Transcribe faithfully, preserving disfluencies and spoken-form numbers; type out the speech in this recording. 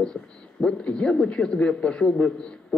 Вот я бы, честно говоря, пошел бы по